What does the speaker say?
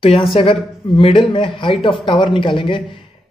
तो यहाँ से अगर मिडिल में height of tower निकालेंगे।